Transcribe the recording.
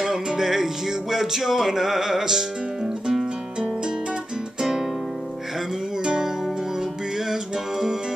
Someday you will join us, and the world will be as one.